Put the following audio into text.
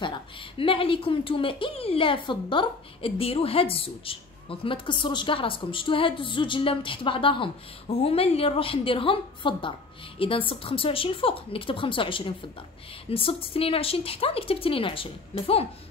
ما عليكم نتوما الا في الضرب ديروا هاد الزوج، donc ما تكسروش كاع راسكم. شفتوا هاد الزوج اللي تحت بعضهم هما اللي نروح نديرهم في الضرب. إذا نصبت 25 فوق نكتب 25 في الضرب، نصبت 22 تحتها نكتب 22، مفهوم؟